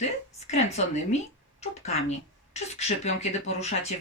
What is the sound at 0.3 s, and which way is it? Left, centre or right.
A woman's voice, centre.